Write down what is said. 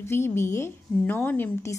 V be a non-empty.